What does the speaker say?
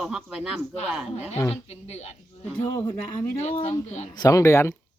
ฮักไปนำคือว่าแหละ มันเป็นเดือน เพิ่นโทรเพิ่นว่าอาไม่โดน 2 เดือน 2 เดือน.